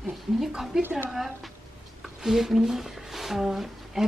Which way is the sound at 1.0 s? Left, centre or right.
Centre.